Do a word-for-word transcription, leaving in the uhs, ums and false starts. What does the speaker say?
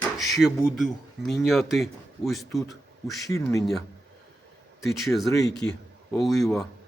Ще буду міняти ось тут ущільнення. Тече з рейки олива.